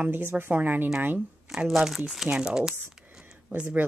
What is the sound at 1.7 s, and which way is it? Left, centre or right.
Speech, centre.